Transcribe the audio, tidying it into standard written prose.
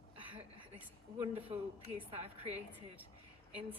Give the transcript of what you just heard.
This wonderful piece that I've created into.